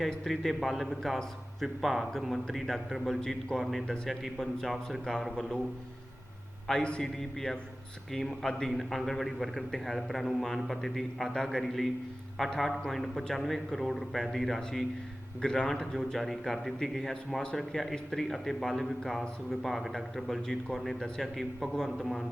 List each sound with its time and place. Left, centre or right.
0.3 s a man's voice: centre
3.8 s a man's voice: centre
6.7 s a man's voice: centre